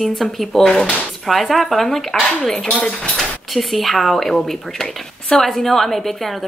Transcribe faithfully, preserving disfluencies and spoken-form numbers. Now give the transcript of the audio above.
Seen some people surprised at, but I'm like actually really interested to see how it will be portrayed. So as you know, I'm a big fan of the